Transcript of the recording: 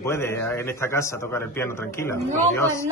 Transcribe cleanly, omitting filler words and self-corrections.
Puede en esta casa tocar el piano tranquila, por Dios.